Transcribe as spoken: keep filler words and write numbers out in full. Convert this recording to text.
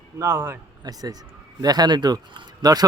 না ভাই। আচ্ছা আচ্ছা, দেখান একটু দর্শক।